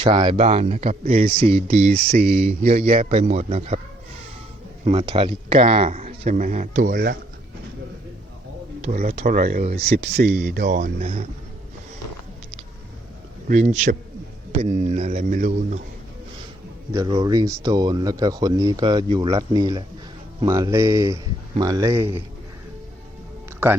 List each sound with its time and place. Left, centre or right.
0.0 s speech: centre
4.9 s speech: right
8.8 s speech: right
10.8 s speech: right
13.5 s speech: right
16.9 s speech: centre